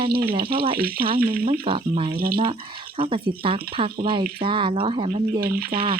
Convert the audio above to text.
นี้แหละ เพราะว่าอีกทางหนึ่งมันก็ไหม้แล้วเนาะ เฮาก็สิตักพักไว้จ้า รอให้มันเย็นจ้า